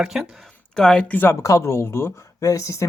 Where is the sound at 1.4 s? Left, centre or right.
Left.